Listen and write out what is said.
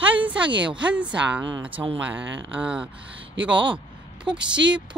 환상이에요, 환상. 정말. 이거 폭시.